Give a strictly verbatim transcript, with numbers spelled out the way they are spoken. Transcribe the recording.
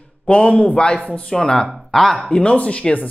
como vai funcionar. Ah, e não se esqueça,